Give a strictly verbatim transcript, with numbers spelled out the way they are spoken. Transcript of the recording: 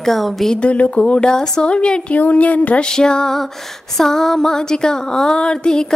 విధులు కూడా Soviet union Russia సామాజిక ఆర్థిక.